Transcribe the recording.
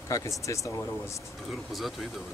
Kakvim se cestama mora voziti. Pa dobro, pa zato ide.